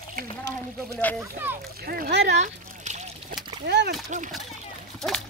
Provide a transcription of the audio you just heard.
হয়নি বলে। ভাইরা।